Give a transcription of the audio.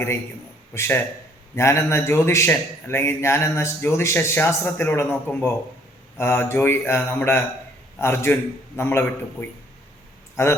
ആഗ്രഹിക്കുന്നത്. പക്ഷേ ഞാനെന്ന ജ്യോതിഷൻ അല്ലെങ്കിൽ ഞാനെന്ന ജ്യോതിഷ ശാസ്ത്രത്തിലൂടെ നോക്കുമ്പോൾ നമ്മുടെ അർജുൻ നമ്മളെ വിട്ടുപോയി. അത്.